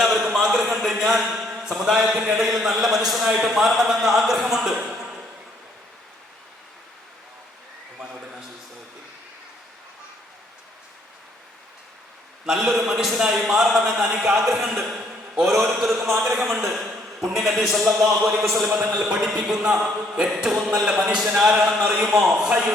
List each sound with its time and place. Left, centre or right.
0.0 s a man's voice: centre
12.5 s a man's voice: centre
18.9 s speech: centre